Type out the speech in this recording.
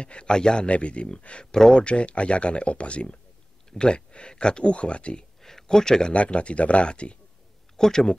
A ja ne vidim, prođe, a ja ga ne opazim. Gle, kad uhvati, ko će ga nagnati da vrati? Ko će mu